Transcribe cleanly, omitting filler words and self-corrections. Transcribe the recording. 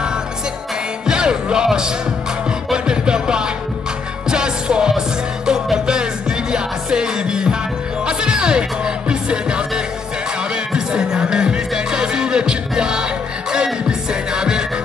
Yeah, rush on the pepper, just force, on the best, I say be. I said, hey, be say nyame, be say nyame, says you. Hey, be say nyame.